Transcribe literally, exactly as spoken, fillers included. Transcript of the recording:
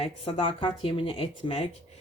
Sadakat yemini etmek.